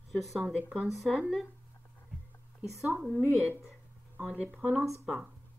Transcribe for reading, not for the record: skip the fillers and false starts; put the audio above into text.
Ce sont des consonnes qui sont muettes. On ne les prononce pas.